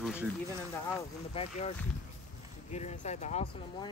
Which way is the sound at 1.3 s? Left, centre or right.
Centre.